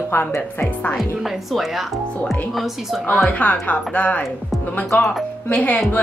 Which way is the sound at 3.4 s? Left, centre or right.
Left.